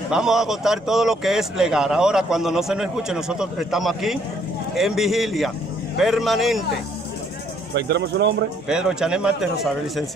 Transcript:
Vamos a agotar todo lo que es legal. Ahora, cuando no se nos escuche, nosotros estamos aquí en vigilia permanente. Reiteramos su nombre. Pedro Chanel Marte Rosario, licenciado.